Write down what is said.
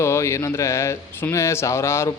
ಏನಂದರೆ ಸುಮ್ಮನೆ ಸಾವಿರಾರು.